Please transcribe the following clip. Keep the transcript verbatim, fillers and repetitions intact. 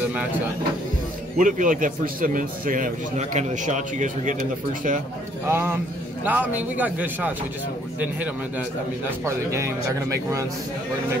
The matchup. Would it feel like that first ten minutes of the second half, just not kind of the shots you guys were getting in the first half? Um, no, I mean, we got good shots. We just didn't hit them. That, I mean, that's part of the game. They're going to make runs. We're going to make